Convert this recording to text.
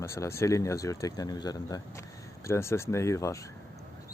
Mesela Selin yazıyor teknenin üzerinde. Prenses Nehir var.